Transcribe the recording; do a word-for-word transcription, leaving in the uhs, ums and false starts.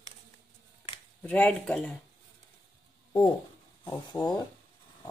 Red color. O. O for.